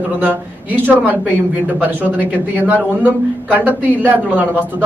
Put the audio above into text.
തുടർന്ന് ഈശ്വർ മാൽപെയും വീണ്ടും പരിശോധനയ്ക്കെത്തി. എന്നാൽ ഒന്നും കണ്ടെത്തിയില്ല എന്നുള്ളതാണ് വസ്തുത.